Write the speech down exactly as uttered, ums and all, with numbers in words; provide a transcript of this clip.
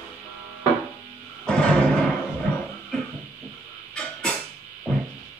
(no speech)